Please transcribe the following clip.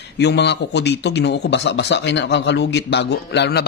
Yung mga kuko dito, Ginoo ko, basa-basa kay na kang kalugit bago, lalo na.